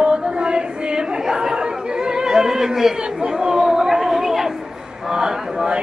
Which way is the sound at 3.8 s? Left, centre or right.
Centre.